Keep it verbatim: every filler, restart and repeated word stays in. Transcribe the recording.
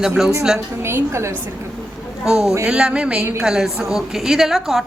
இந்த ப்ளவுஸில்? Main colours இருக்கு. ஓ, எல்லாமே main colours. Okay, இதெல்லாம் காட்டன்.